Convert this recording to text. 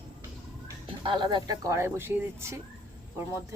আলাদা একটা কড়াই বসিয়ে দিচ্ছি, ওর মধ্যে।